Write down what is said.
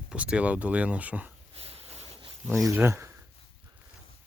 Пустила в долину, що. Ну і вже.